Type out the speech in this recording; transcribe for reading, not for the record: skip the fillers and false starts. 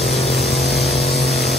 (no speech)